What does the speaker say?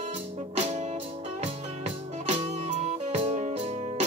(no speech)